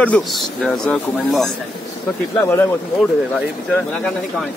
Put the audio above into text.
જઝાકુમુલ્લાહ. તો કેટલા બધા મોડું થઈ જાય એ બિચારા. મુલાકાત નથી કરવાની.